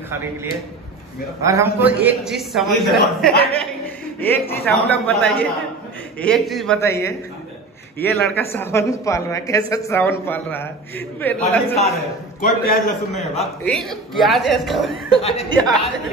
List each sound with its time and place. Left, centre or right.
1.4 s a man's voice: centre
12.4 s a man's voice: left
13.7 s a man's voice: centre
15.2 s speech: centre